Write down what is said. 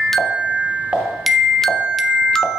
(no speech)